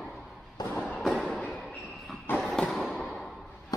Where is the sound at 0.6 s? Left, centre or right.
Left.